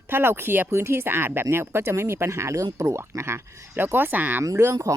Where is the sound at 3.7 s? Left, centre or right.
Right.